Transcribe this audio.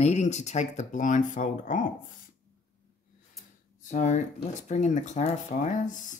Needing to take the blindfold off. So let's bring in the clarifiers.